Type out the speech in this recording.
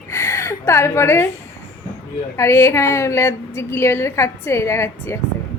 তারপরে আরে এখানে যে কি লেভেলের খাচ্ছে দেখাচ্ছি, এক সেকেন্ড।